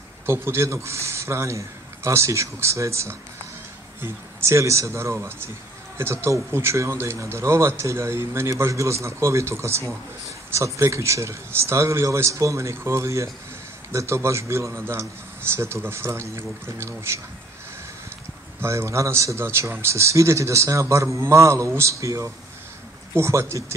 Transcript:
Poput jednog Franje Asiškog sveca i cijeli se darovati. Eto, to upućuje onda i na darovatelja i meni je baš bilo znakovito kad smo sad prekjučer stavili ovaj spomenik ovdje, da je to baš bilo na dan Svetoga Franje, njegovog preminuća. Pa evo, nadam se da će vam se svidjeti, da sam ja bar malo uspio uhvatiti.